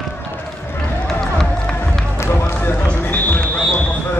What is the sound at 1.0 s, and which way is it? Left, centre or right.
Run, centre.